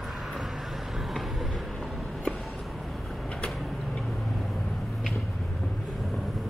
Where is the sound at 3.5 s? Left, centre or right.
Centre.